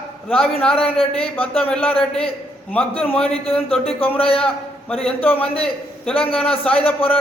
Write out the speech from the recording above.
రావి నారాయణ రెడ్డి, బద్దం ఎల్లారెడ్డి, మగ్దున్ మోయినుద్దీన్, దొడ్డి కొమరయ్య, మరి ఎంతోమంది తెలంగాణ సాయుధ పోరాట.